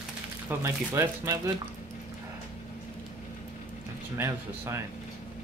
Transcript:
Supposed to make your breath smell good. It smells the same.